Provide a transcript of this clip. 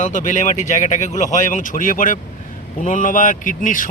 সাধারণত বেলে মাটির জায়গাটাগুলো হয় এবং ছড়িয়ে পড়ে। পুনর্নবা কিডনির।